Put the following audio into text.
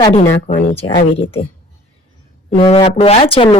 કાઢી નાખવાની છે આવી રીતે. અને હવે આપણું આ છેલ્લું.